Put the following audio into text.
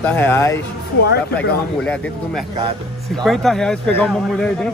R$ 50 pra pegar uma mulher dentro do mercado. R$ 50 pegar uma mulher dentro.